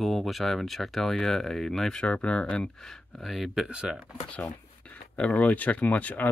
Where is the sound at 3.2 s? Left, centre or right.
Centre.